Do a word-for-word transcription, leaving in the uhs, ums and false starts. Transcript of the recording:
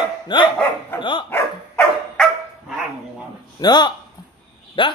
No. No. No. Dah.